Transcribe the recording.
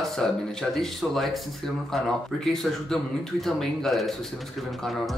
Sabe, né? Já deixe seu like, se inscreva no canal, porque isso ajuda muito. E também, galera, se você não se inscrever no canal, não